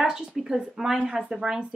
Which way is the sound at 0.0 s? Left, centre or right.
Centre.